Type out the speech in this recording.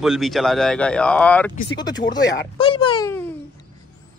Bull भी चला जाएगा यार, किसी को तो छोड़ दो यार। बुलबुल।